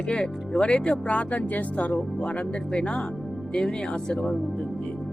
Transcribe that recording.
అలాగే ఎవరైతే ప్రార్థన చేస్తారో వారందరిపైన దేవుని ఆశీర్వాదం ఉంటుంది.